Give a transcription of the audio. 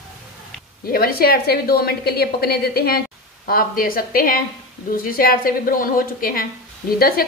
ये वाली साइड से भी 2 मिनट के लिए पकने देते हैं। आप देख सकते हैं दूसरी साइड से भी ब्राउन हो चुके हैं। इधर से।